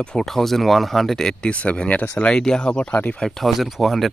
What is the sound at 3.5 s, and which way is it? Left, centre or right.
Speech, centre.